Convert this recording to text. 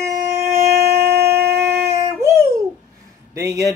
Woo! Then you